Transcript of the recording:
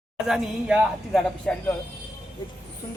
आज आम्ही या हत्ती झाडापाशी आलेलो आहोत. एक सुंदर.